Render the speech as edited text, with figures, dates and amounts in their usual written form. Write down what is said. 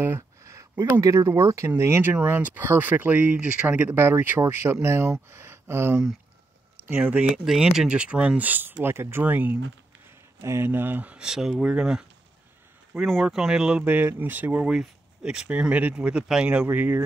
We're gonna get her to work, and the engine runs perfectly. Just trying to get the battery charged up now. You know, the engine just runs like a dream, and so we're gonna work on it a little bit and see where we've experimented with the paint over here.